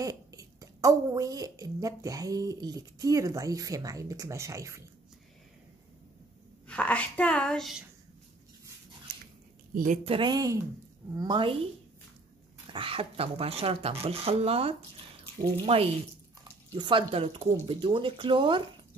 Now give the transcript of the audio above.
تقوي النبتة هي اللي كتير ضعيفة معي مثل ما شايفين. حأحتاج لترين مي، رح احطها مباشرة بالخلاط، ومي يفضل تكون بدون كلور.